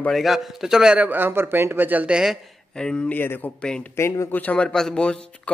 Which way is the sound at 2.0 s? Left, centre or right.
Centre.